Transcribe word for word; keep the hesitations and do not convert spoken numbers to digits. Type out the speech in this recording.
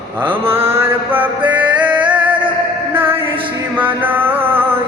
আমার পাপের নাই সীমানা।